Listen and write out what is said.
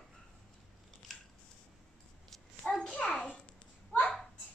Okay. What?